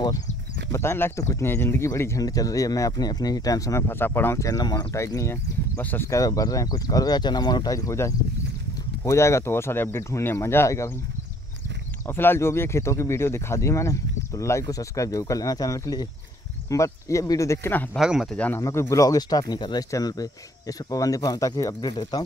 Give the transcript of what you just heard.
और बताने लायक तो कुछ नहीं है, ज़िंदगी बड़ी झंड चल रही है। मैं अपनी अपनी ही टेंशन में फंसा पड़ा हूँ। चैनल मोनोटाइज नहीं है, बस सब्सक्राइबर बढ़ रहे हैं। कुछ करो या चैनल मोनोटाइज हो जाए, हो जाएगा तो और सारे अपडेट ढूंढने में मज़ा आएगा भाई। और फिलहाल जो भी है खेतों की वीडियो दिखा दी मैंने, तो लाइक और सब्सक्राइब जरूर कर लेना चैनल के लिए। बट ये वीडियो देख के ना भाग मत जाना, मैं कोई ब्लॉग स्टार्ट नहीं कर रहा इस चैनल पे, इस पर पवन पवनता की अपडेट देता हूँ।